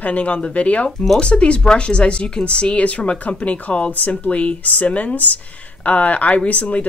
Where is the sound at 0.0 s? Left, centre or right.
Left.